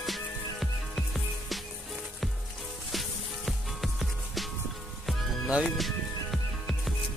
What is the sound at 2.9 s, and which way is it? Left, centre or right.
Music, centre.